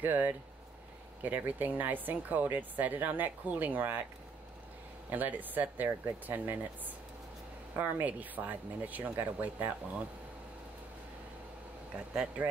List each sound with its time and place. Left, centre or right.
0.0 s speech: right
5.1 s speech: right
7.7 s speech: right